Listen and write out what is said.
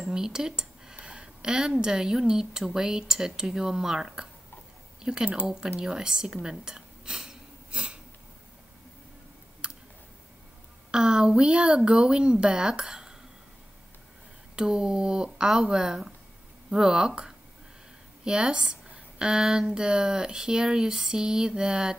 Submitted, and you need to wait to your mark. You can open your assignment. We are going back to our work, yes, and here you see that.